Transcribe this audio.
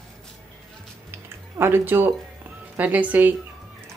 और जो पहले से ही।